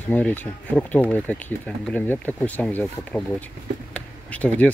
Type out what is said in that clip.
Смотрите, фруктовые какие-то. Блин, я бы такой сам взял попробовать. Что в детстве.